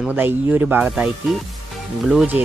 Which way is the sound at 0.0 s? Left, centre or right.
Centre.